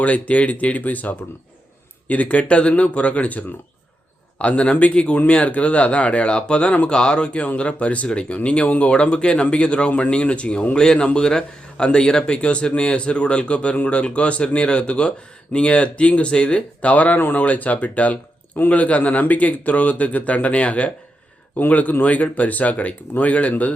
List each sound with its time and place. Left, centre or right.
0.0 s a man's voice: left
8.6 s speech: left
8.9 s a man's voice: left